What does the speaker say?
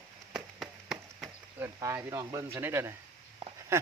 เอิ้นปลาให้พี่น้องเบิ่งซะนิดเด้อนะ